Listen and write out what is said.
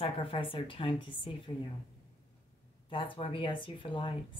Sacrifice their time to see for you. That's why we ask you for likes.